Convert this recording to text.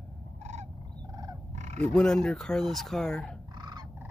It went under Carla's car.